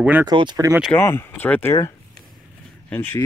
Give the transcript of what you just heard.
Winter coat's pretty much gone. It's right there. And she